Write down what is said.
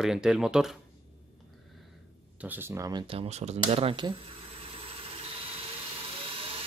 Corriente del motor. Entonces nuevamente damos orden de arranque.